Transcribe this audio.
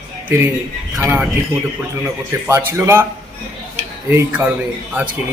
তিনি থানা ঠিকমতো পরিচালনা করতে পারছিল না। এই কারণে আজকে।